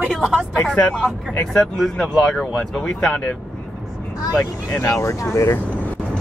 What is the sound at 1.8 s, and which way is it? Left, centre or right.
Speech, centre.